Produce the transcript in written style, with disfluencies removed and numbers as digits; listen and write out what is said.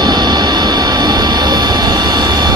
(no speech)